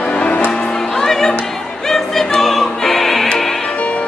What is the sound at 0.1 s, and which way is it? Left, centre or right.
Music, left.